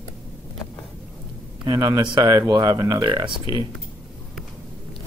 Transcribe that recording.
And on this side, we'll have another SP.